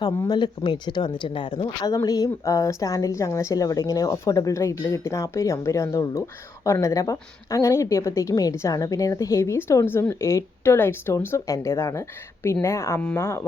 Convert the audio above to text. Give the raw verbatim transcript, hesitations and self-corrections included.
കമ്മലൊക്കെ മേടിച്ചിട്ട് വന്നിട്ടുണ്ടായിരുന്നു. അത് നമ്മൾ ഈ സ്റ്റാൻഡിൽ ചങ്ങനാശ്ശേരിയിൽ അവിടെ ഇങ്ങനെ അഫോർഡബിൾ റേറ്റിൽ കിട്ടി, നാൽപ്പത് രൂപ അമ്പത് രൂപ എന്തോ ഉള്ളൂ ഒരെണ്ണത്തിന്. അപ്പോൾ അങ്ങനെ കിട്ടിയപ്പോഴത്തേക്ക് മേടിച്ചതാണ്. പിന്നെ അതിനകത്ത് ഹെവി സ്റ്റോൺസും ഏറ്റവും ലൈറ്റ് സ്റ്റോൺസും എന്റേതാണ്. പിന്നെ അമ്മ.